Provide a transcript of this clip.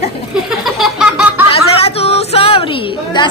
Dásela a tu sobri.